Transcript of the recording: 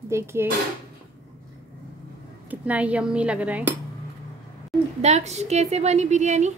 देखिए कितना यम्मी लग रहा है। दक्ष, कैसे बनी बिरयानी?